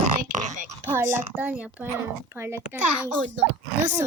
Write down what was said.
Bekle bekle. Parlaktan yaparım. Parlaktan hangisi? Oldu. Nasıl?